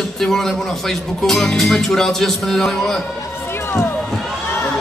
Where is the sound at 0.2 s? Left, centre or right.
Centre.